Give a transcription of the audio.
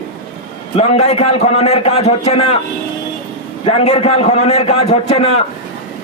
লঙ্গাই খাল খননের কাজ হচ্ছে না, জাঙ্গির খাল খননের কাজ হচ্ছে না।